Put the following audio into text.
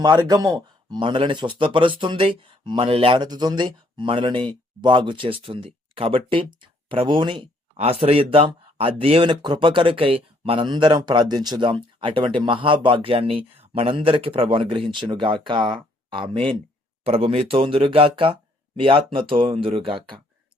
మార్గము మనల్ని స్వస్థపరుస్తుంది, మనల్ని లేవనెత్తుతుంది, మనల్ని బాగు చేస్తుంది. కాబట్టి ప్రభువుని ఆశ్రయిద్దాం. ఆ దేవుని కృప కొరకై మనందరం ప్రార్థించుదాం. అటువంటి మహాభాగ్యాన్ని మనందరికీ ప్రభు అనుగ్రహించునుగాక. ఆమేన్. ప్రభు మీతో ఉందురుగాక, మీ ఆత్మతో ఉందురుగాక.